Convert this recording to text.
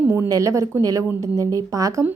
3 నెలల వరకు నిలవ ఉంటుందండి. పాకం.